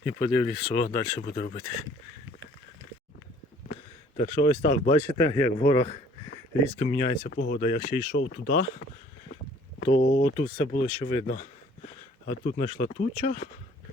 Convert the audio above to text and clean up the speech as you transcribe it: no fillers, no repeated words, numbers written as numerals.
І подивлюсь, що далі буду робити. Так що ось так, бачите, як в горах різко міняється погода. Як ще йшов туди, то тут все було ще видно. А тут знайшла туча.